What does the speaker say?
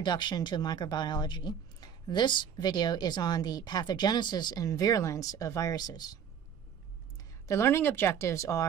Introduction to Microbiology. This video is on the pathogenesis and virulence of viruses. The learning objectives are: